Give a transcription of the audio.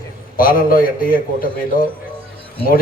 పాలనలో ఎన్డీఏ కూటమిలో మోడీ.